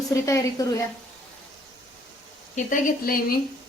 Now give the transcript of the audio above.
दुसरी तयारी करूया. इथं घेतलंय मी.